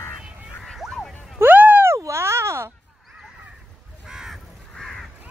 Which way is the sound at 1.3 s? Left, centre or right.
Right.